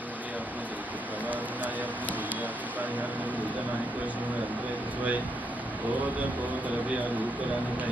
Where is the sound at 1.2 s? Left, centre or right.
Right.